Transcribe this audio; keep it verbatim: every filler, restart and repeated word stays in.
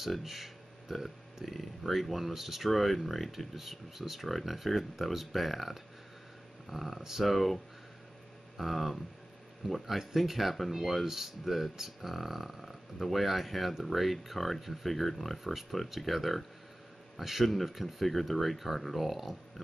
Message that the RAID one was destroyed and RAID two was destroyed, and I figured that that was bad. Uh, so um, what I think happened was that uh, the way I had the RAID card configured when I first put it together, I shouldn't have configured the RAID card at all.